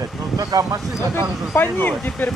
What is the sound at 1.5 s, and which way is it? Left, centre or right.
Speech, left.